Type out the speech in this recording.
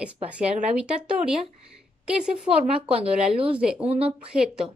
Espacial gravitatoria, que se forma cuando la luz de un objeto